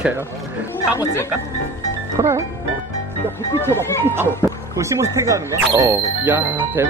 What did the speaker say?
하고 찍을까? 그래. 야, 백피처다, 백피처. 그거 심어서 태그하는 거야? 야, 대박.